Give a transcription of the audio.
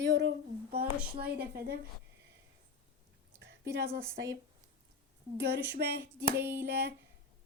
Diyorum, bağışlayın efendim. Biraz hastayım. Görüşme dileğiyle.